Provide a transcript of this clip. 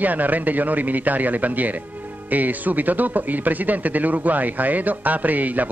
Rende gli onori militari alle bandiere e subito dopo il presidente dell'Uruguay, Haedo, apre i lavori.